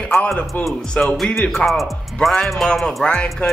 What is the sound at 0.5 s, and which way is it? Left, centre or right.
Speech, left.